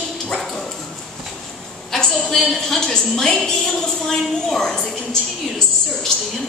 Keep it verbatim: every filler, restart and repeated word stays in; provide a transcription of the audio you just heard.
Draco. Exoplanet hunters might be able to find more as they continue to search the universe.